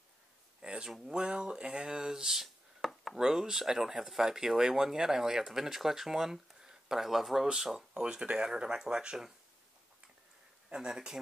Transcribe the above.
As well as Rose. I don't have the 5POA one yet. I only have the Vintage Collection one. But I love Rose, so always good to add her to my collection. And then it came